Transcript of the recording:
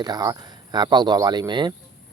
ဒါပေါက်သွားပါလိမ့်မယ်။